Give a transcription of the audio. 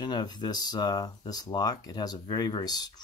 Of this lock, it has a very, very